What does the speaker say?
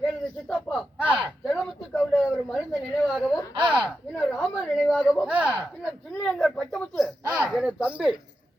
எனது சித்தப்பா செல்லமுத்து கவுண்டர் அவர் மறைந்த நினைவாகவும், இன்னும் ராமர் நினைவாகவும், இன்னும் சின்ன எங்கள் பச்சைமுத்து எனது தம்பி.